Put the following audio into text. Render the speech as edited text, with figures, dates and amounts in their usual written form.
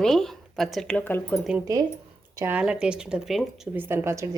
పచ్చట్లో కలుపుకొని తింటే చాలా టేస్ట్ ఉంటుంది ఫ్రెండ్స్. చూపిస్తాను పచ్చడి.